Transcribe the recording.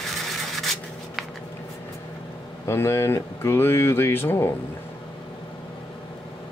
And then glue these on.